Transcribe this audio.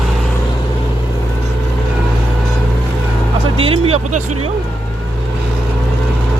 Aslında derin bir yapıda sürüyor.